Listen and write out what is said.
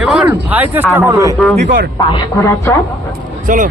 এবার ভাই চেষ্টা করবে, তুই কর। পাঁশকুড়া চক। চলো।